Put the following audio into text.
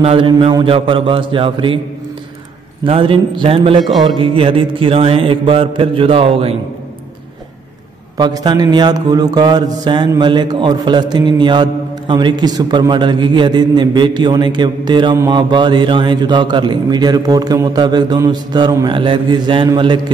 नाज़रीन, मैं हूं जाफ़र अब्बास जाफरी। नाज़रीन, ज़ैन मलिक और गीगी हदीद की राहें एक बार फिर जुदा हो गईं। पाकिस्तानी नियाद गुलकार ज़ैन मलिक और फ़लस्तीनी नियाद अमरीकी सुपर मॉडल गीगी हदीद ने बेटी होने के 13 माह बाद ही राहें जुदा कर ली। मीडिया रिपोर्ट के मुताबिक दोनों सितारों में अलहदगी ज़ैन मलिक की।